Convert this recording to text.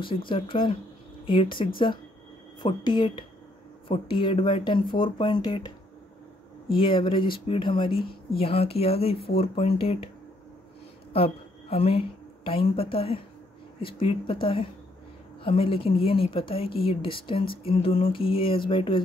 6 12, 8 6 48, 48 by 10 4.8। ये average speed हमारी यहाँ की आ गई 4.8। अब हमें टाइम पता है, स्पीड पता है हमें, लेकिन ये नहीं पता है कि ये डिस्टेंस इन दोनों की, ये S by 2।